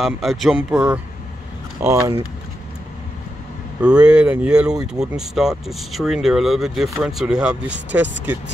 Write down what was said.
A jumper on red and yellow, it wouldn't start. It's trained, they're a little bit different, so they have this test kit.